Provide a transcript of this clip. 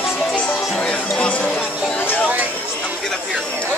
Get up here.